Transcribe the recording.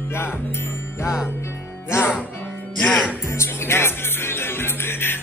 Yeah.